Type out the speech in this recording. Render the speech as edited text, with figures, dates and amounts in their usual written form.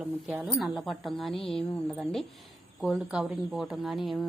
ముత్యాలు నల్లపట్టం కానీ ఏమీ ఉండదండి. గోల్డ్ కవరింగ్ పోవటం కానీ ఏమీ.